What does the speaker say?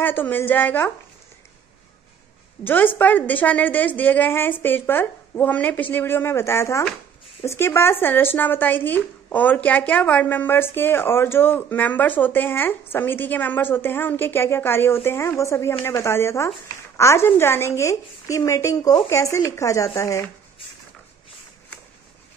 है तो मिल जाएगा। जो इस पर दिशा निर्देश दिए गए हैं इस पेज पर, वो हमने पिछली वीडियो में बताया था। उसके बाद संरचना बताई थी और क्या क्या वार्ड मेंबर्स के और जो मेंबर्स होते हैं, समिति के मेंबर्स होते हैं, उनके क्या क्या कार्य होते हैं, वो सभी हमने बता दिया था। आज हम जानेंगे कि मीटिंग को कैसे लिखा जाता है।